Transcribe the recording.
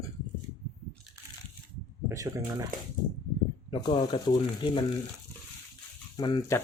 ไปชุดหนึ่งแล้วนะ แล้วก็การ์ตูนที่มันจัด